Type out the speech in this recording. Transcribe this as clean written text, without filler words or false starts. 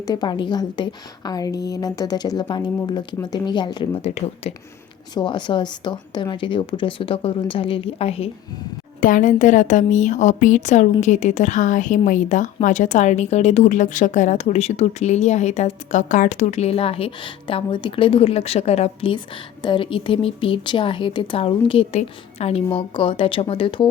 ते पाणी घालते आणि नंतर त्याच्यातलं पाणी मुरलं की मग ते मी गॅलरीमध्ये ठेवते. सो असं असतं. तर माझी देवपूजासुद्धा करून झालेली आहे. त्यानंतर आता मी पीठ चाळून घेते. तर हा आहे मैदा. माझ्या चाळणीकडे दुर्लक्ष करा, थोडीशी तुटलेली आहे, त्यात काठ तुटलेला आहे, त्यामुळे तिकडे दुर्लक्ष करा प्लीज. तर इथे मी पीठ जे आहे ते चाळून घेते आणि मग त्याच्यामध्ये.